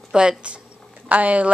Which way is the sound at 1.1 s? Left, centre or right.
Right.